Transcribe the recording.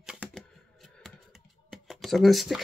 So I'm going to stick